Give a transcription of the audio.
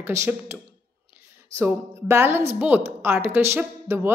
Articleship too. So balance both articleship, the